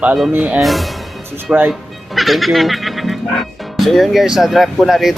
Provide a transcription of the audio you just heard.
Follow me and subscribe. Thank you. So yun guys, na-drop ko na rito.